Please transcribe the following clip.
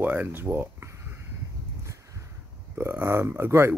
What ends what. But a great